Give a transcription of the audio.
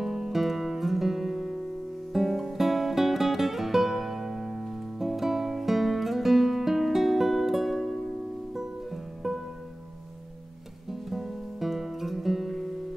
(no speech)